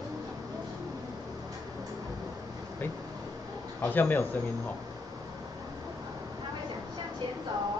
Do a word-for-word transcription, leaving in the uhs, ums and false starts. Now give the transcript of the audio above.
哎，好像没有声音哦。他会讲向前走。